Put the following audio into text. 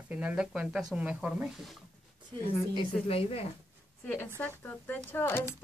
A final de cuentas, un mejor México. Sí, esa es la idea. Sí, exacto. De hecho,